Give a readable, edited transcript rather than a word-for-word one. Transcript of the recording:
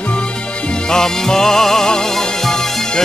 Jamás.